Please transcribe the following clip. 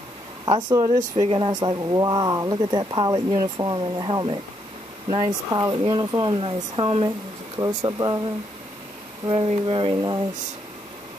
I saw this figure and I was like, wow, look at that pilot uniform and the helmet. Nice pilot uniform, nice helmet. Here's a close-up of him. Very, very nice.